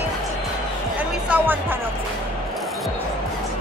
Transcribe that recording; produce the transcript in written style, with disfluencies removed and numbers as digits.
And we saw one penalty.